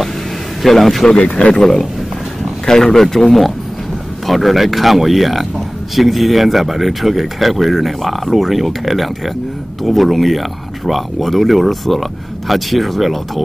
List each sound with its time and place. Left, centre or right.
0.6 s a man's voice: centre
1.0 s speech: left
1.5 s speech: centre